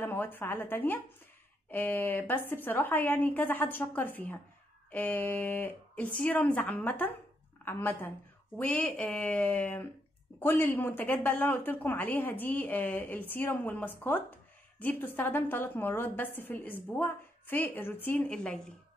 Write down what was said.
مواد فعالة تانية. بس بصراحة يعني كذا حد شكر فيها. ال serums عامة و كل المنتجات بقى اللي أنا قلت لكم عليها دي، السيرم والماسكات دي بتستخدم 3 مرات بس في الأسبوع في الروتين الليلي.